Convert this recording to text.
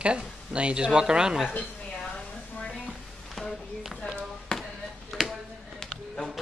Cat. Now you just walk around with it. Was meowing this morning. So and if there wasn't any food.